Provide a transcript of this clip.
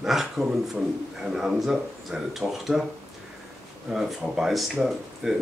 Nachkommen von Herrn Hanser, seine Tochter, Frau Beisler,